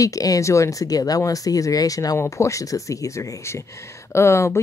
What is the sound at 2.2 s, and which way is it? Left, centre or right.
Speech, left.